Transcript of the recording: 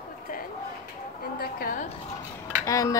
Hotel in Dakar. And